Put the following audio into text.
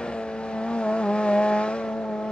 (no speech)